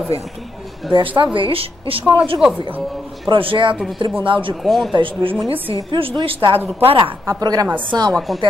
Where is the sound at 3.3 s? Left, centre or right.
Right.